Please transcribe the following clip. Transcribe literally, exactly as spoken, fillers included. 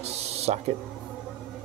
Socket.